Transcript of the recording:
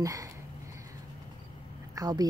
I'll be